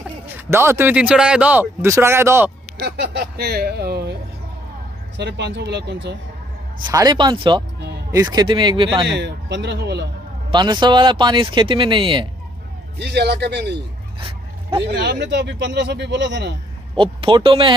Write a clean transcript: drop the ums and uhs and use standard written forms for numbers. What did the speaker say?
দাও তুমি 300 টাকায় দাও, 200 টাকায় দাও। 550 वाला कौन सा? 550? हाँ। इस खेती में एक भी पान है। 1500 वाला। 1500 वाला पान इस खेती में नहीं है। इस इलाके में नहीं है। अरे आपने तो अभी 1500 भी बोला था ना। वो फोटो में।